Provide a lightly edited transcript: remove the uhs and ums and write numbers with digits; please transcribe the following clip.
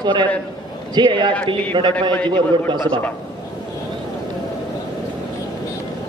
सोरेन जे आया टीम नोडे खय जीवन रुवाड़ को।